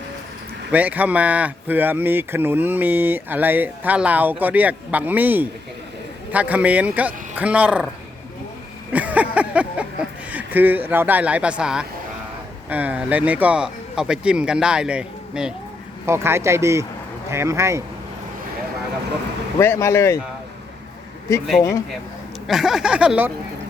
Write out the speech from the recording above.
แวะเข้ามาเผื่อมีขนุนมีอะไร ถ้าลาวก็เรียกบักมี่ ถ้าเขมรก็ขนอร คือเราได้หลายภาษา และนี่ก็เอาไปจิ้มกันได้เลย นี่ พอขายใจดีแถมให้ แวะมาเลย พริกผง รถ